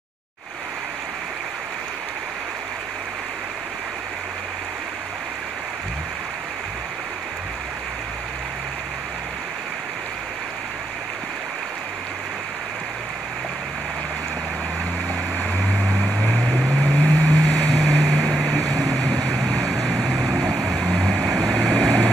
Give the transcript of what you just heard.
(no speech)